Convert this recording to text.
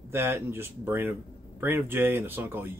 That and just Brain of J and a song called